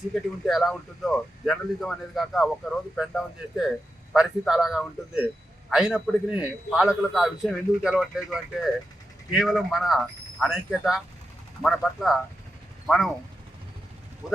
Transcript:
చీకటి ఉంటే ఎలా ఉంటుందో జర్నలిజం అనేది కాక ఒక్కరోజు పెన్ డౌన్ చేస్తే పరిస్థితి అలాగా ఉంటుంది. అయినప్పటికీ పాలకులకు ఆ విషయం ఎందుకు తెలవట్లేదు అంటే కేవలం మన అనైక్యత, మన పట్ల మనం.